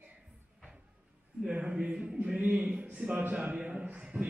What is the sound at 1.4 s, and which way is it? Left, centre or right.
A man's voice, right.